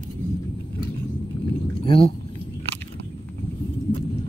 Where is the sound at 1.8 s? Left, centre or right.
Left.